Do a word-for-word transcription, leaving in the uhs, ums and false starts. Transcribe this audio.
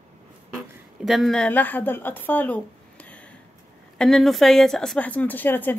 إذا لاحظ الأطفال أن النفايات أصبحت منتشرة.